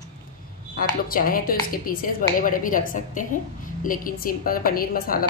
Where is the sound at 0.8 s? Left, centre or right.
Left.